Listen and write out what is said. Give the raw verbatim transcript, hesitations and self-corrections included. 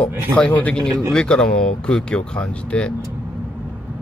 開放的に上からも空気を感じて。